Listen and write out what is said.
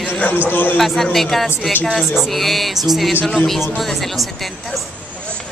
Pasan décadas y décadas y sigue sucediendo lo mismo desde los 70s.